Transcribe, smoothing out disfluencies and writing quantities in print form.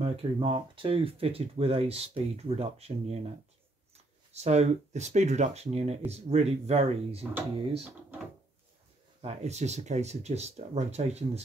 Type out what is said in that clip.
Mercury Mk2 fitted with a speed reduction unit. So the speed reduction unit is really very easy to use. It's just a case of just rotating the